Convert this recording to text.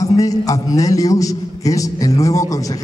Aznelius, que es el nuevo consejero.